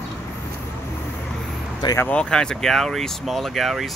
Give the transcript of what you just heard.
They have all kinds of galleries, smaller galleries.